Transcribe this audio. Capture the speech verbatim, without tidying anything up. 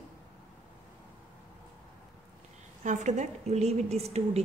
After that you leave it these two digits.